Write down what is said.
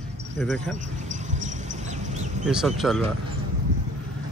ये देखें, ये सब चल रहा है।